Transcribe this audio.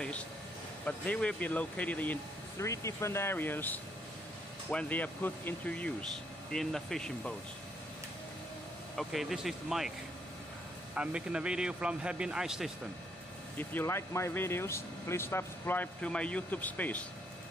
But they will be located in three different areas when they are put into use in the fishing boats. Okay, this is Mike. I'm making a video from Haibian iSystem. If you like my videos, please subscribe to my YouTube space.